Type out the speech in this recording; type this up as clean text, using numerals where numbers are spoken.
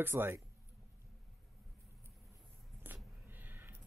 Looks like.